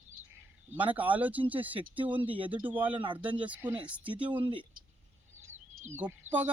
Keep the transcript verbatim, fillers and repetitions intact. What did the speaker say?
మనకు ఆలోచించే శక్తి ఉంది, ఎదుటి వాళ్ళని అర్థం చేసుకునే స్థితి ఉంది. గొప్పగా.